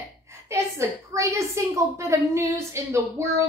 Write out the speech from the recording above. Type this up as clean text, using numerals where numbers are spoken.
That's the greatest single bit of news in the world.